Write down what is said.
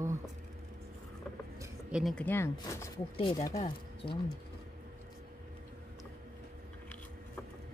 얘는 그냥 목대에다가 좀.